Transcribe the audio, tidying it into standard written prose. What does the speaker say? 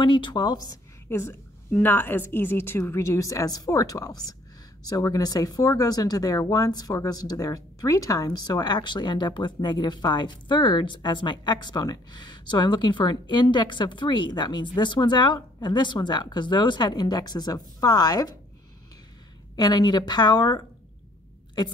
20 twelfths is not as easy to reduce as 4 twelfths. So we're going to say 4 goes into there once, 4 goes into there 3 times, so I actually end up with negative 5 thirds as my exponent. So I'm looking for an index of 3. That means this one's out and this one's out because those had indexes of 5. And I need a power. It's